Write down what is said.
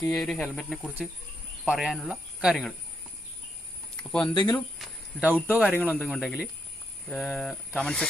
ഈ ഒരു ഹെൽമെറ്റിനെ കുറിച്ച് പറയാനുള്ള കാര്യങ്ങൾ. അപ്പോൾ എന്തെങ്കിലും ഡൗട്ടോ കാര്യങ്ങളോ എന്തെങ്കിലും ഉണ്ടെങ്കിൽ കമൻറ്റ്.